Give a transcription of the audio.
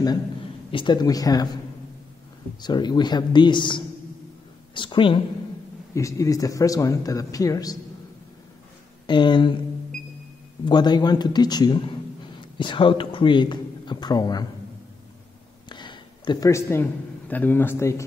Is that we have this screen. It is the first one that appears, and what I want to teach you is how to create a program. The first thing that we must take